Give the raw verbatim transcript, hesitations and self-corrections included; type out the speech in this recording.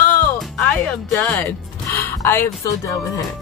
Oh, I am done. I am so done with her.